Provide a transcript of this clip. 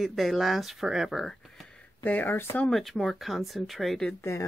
They last forever. They are so much more concentrated than